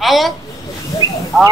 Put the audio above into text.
Awɔ.